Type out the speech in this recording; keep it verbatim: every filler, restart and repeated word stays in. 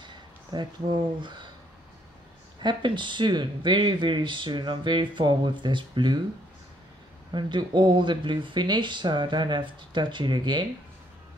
That will happen soon, very, very soon. I'm very far with this blue. I'm going to do all the blue finish so I don't have to touch it again.